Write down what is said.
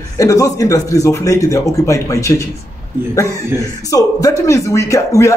And those industries of late, they are occupied by churches. Yes. So that means we are